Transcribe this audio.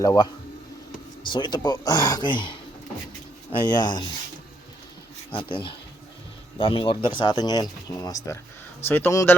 Dalawa. So ito po, okay. Ayan. Natin. Daming order sa atin ngayon, mga master. So itong dalawa.